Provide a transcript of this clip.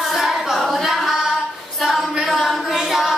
सर्वबुधः।